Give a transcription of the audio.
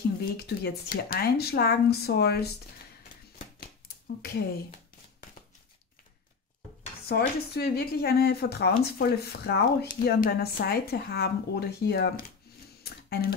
Weg du jetzt hier einschlagen sollst. Okay. Solltest du hier wirklich eine vertrauensvolle Frau hier an deiner Seite haben oder hier einen